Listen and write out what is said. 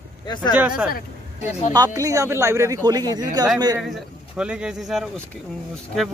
Yes sir. आपके लिए यहाँ पे लाइब्रेरी खोली गई थी, तो क्या उसमें लाइब्रेरी खोली गई थी सर, उसके।